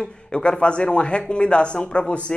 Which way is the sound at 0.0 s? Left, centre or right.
Centre.